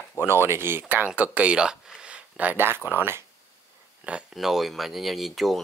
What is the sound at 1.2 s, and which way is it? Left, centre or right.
Speech, centre.